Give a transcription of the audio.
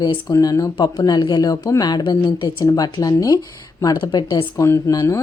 వేసుకున్నాను. పప్పు నలిగేలోపు మేడ మీద నుంచి తెచ్చిన బట్టలన్నీ మడత పెట్టేసుకుంటున్నాను.